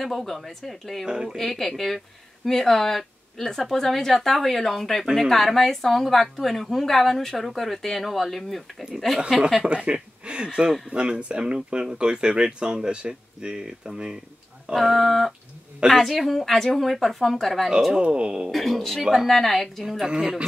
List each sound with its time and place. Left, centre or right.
0.0 s a woman's voice: centre
1.0 s speech: right
1.3 s a woman's voice: centre
9.6 s speech: right
14.7 s a woman's voice: centre
18.0 s speech: right
18.5 s a woman's voice: centre
20.1 s speech: right